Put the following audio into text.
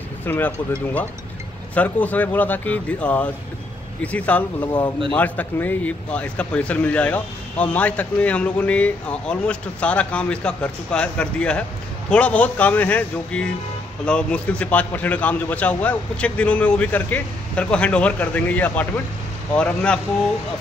Description में आपको दे दूंगा। सर को उस समय बोला था कि इसी साल मतलब मार्च तक में ये इसका पोजीशन मिल जाएगा और मार्च तक में हम लोगों ने ऑलमोस्ट सारा काम इसका कर चुका है, कर दिया है। थोड़ा बहुत काम है जो कि मतलब मुश्किल से 5% काम जो बचा हुआ है वो कुछ एक दिनों में वो भी करके सर को हैंड ओवर कर देंगे ये अपार्टमेंट। और अब मैं आपको